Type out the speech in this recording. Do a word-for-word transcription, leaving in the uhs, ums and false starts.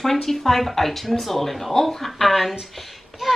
twenty-five items all in all, and yeah,